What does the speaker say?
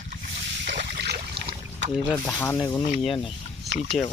এইবার ধানে কোনো ইয়ে নেই, চিটে।